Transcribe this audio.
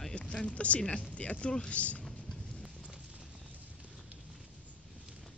On jotain tosi nättiä tulossa.